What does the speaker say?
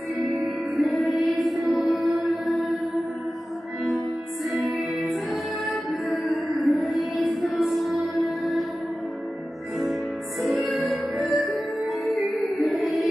Pray for us. Saint Agnes, Pray for us. Saint Gregory, Pray.